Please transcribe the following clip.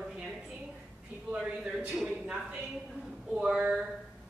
Panicking. People are either doing nothing or